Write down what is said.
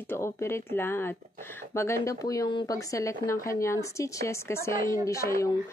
To operate lang at maganda po yung pag-select ng kanyang stitches kasi hindi siya yung